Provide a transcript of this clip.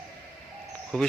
খুবই।